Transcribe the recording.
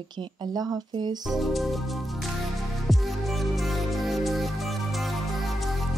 रखें। अल्लाह हाफिज़।